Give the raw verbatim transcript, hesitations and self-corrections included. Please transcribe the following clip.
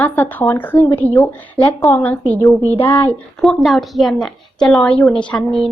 ารถสะท้อนคลื่นวิทยุ และกรองรังสี ยู วี ได้ พวกดาวเทียมเนี่ยจะลอยอยู่ในชั้นนี้